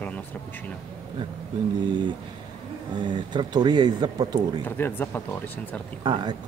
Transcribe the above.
La nostra cucina. Ecco, quindi Trattoria I Zappatori. Trattoria Zappatori, senza articoli. Ah, ecco.